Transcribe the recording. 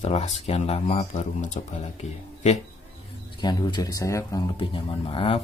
Setelah sekian lama baru mencoba lagi ya. Oke, sekian dulu dari saya, kurang lebihnya mohon maaf.